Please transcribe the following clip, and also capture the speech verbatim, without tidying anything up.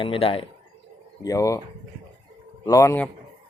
งั้นไม่ได้ เดี๋ยว ร้อนครับ